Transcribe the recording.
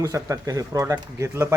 शकतात का हे प्रॉडक्ट घेतलं पाहिजे?